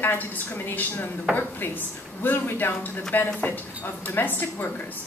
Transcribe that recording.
Anti-discrimination in the workplace will redound to the benefit of domestic workers.